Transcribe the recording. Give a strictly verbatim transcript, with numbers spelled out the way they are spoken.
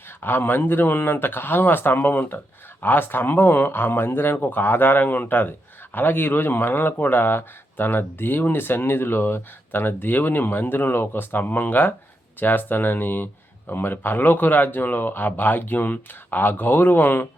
ఆ మందిరం ఉన్నంత కాలం ఆ స్తంభం ఉంటుంది. ఆ స్తంభం ఆ మందిరానికి ఒక ఆధారంగా ఉంటుంది. అలాగే ఈరోజు మనల్ని కూడా తన దేవుని సన్నిధిలో, తన దేవుని మందిరంలో ఒక స్తంభంగా చేస్తానని, మరి పరలోక రాజ్యంలో ఆ భాగ్యం, ఆ గౌరవం.